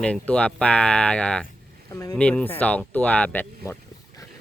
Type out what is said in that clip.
หนึ่งตัวปลา ทำไมไม่ นินสองตัวแบตหมด